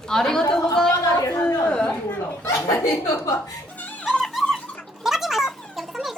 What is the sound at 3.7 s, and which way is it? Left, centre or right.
Music, left.